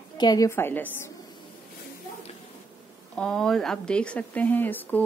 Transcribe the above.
कैरियोफाइलस। और आप देख सकते हैं इसको।